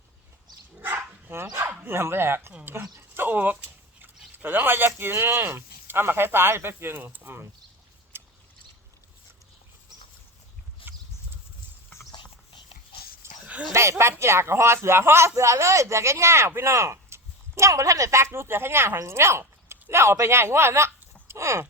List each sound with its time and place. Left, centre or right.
0.9 s dog: right
1.9 s speech: right
3.2 s a sound: right
4.4 s speech: right
8.1 s a sound: right
13.4 s dog: right
13.7 s speech: right